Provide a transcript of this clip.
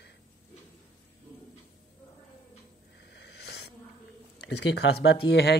इसकी खास बात यह है।